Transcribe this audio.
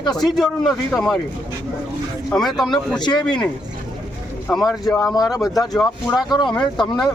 કશી જ જરૂર નથી તમારી. અમે તમને પૂછીએ બી નહીં. અમારા બધા જવાબ પૂરા કરો, અમે તમને.